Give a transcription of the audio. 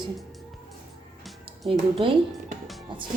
এই দুটোই আজকে।